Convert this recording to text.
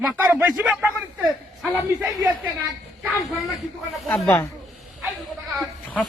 মাথার বেশি ব্যবসা করছে শালা মিশাই দিয়েছে না, কাম করে না কিছু করে না। আব্বা।